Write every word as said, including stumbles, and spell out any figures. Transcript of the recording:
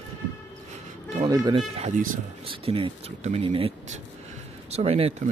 طبعا البنات الحديثة الستينات والثمانينات السبعينات.